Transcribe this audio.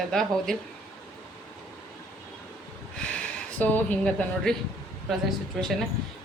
ಅದ, ಹೌದಿಲ್ಲ? ಸೊ ಹಿಂಗದ ನೋಡ್ರಿ ಪ್ರೆಸೆಂಟ್ ಸಿಚುವೇಶನ್.